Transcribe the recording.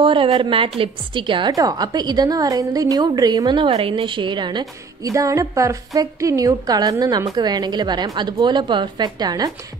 For ever mat lipstick കേട്ടോ. അപ്പോൾ ഇതെന്ന് പറയുന്നത് ന്യൂ ഡ്രീം എന്ന് പറയുന്ന ഷെയ്ഡാണ്. ഇതാണ് പെർഫെക്റ്റ് ന്യൂഡ് കളർന്ന് നമുക്ക് വേണമെങ്കിൽ പറയാം. അതുപോലെ പെർഫെക്റ്റ് ആണ്.